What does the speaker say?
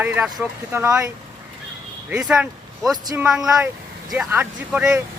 নারীরা সুরক্ষিত নয়। রিসেন্ট পশ্চিমবাংলায় যে আরজি করে।